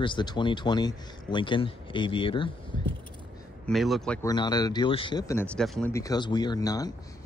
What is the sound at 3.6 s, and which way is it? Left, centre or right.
Speech, centre.